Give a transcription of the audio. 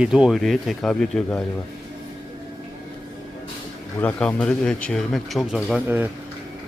7 euroya tekabül ediyor galiba. Bu rakamları çevirmek çok zor. Ben